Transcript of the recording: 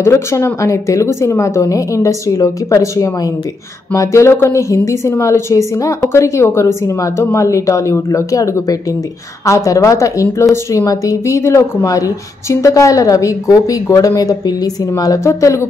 మధురక్షణం అనే తెలుగు సినిమాతోనే ఇండస్ట్రీలోకి పరిచయం అయింది. మధ్యలో కొన్ని హిందీ సినిమాలు చేసినా ఒకరికి ఒకరు సినిమాతో మళ్ళీ టాలీవుడ్లోకి అడుగుపెట్టింది. ఆ తర్వాత ఇంట్లో శ్రీమతి, వీధిలో కుమారి, చింతకాయల రవి, గోపి గోడమీద పిల్లి సినిమాలతో తెలుగు